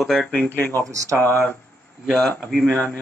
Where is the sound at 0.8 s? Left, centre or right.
Right.